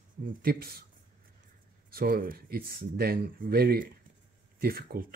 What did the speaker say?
tips, so it's then very difficult.